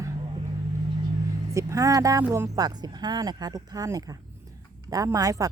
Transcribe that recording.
15ด้ามรวมฝัก15นะคะ ทุกท่านเนี่ยค่ะ ด้ามไม้ฝัก